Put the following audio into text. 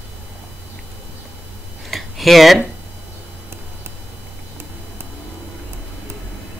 Here.